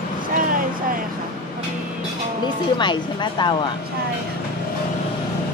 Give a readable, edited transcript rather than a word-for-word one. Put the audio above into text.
ใช่ใช่ค่ะพอดีพอ นี่ซื้อใหม่ใช่ไหมเตาอ่ะ ใช่ค่ะ